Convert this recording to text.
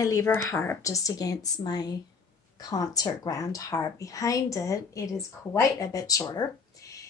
Lever harp just against my concert grand harp behind it. It is quite a bit shorter.